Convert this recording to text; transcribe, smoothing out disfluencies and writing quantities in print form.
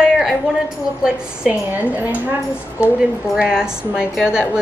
I want it to look like sand, and I have this golden brass mica that